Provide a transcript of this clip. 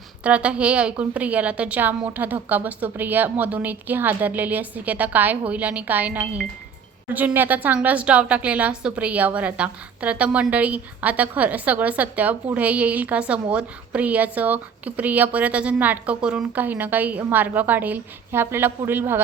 तर आता हे ऐकून प्रियाला तर जाम मोठा धक्का बसतो. प्रिया मधून इतकी हादरलेली असते की आता काय होईल आणि काय नाही. अर्जुनने आता चांगलाच डाव टाकलेला असतो प्रियावर आता. तर आता मंडळी, आता सगळं सत्य पुढे येईल का समोर प्रियाचं, की प्रिया परत अजून नाटकं करून काही ना काही मार्ग काढेल, हे आपल्याला पुढील भागात.